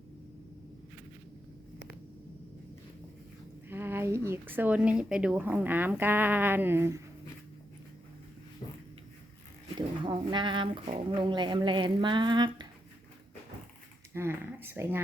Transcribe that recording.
ไปอีกโซนนี้ไปดูห้องน้ำกัน ดูห้องน้ำของโรงแรมแลนด์มาร์ค สวยงาม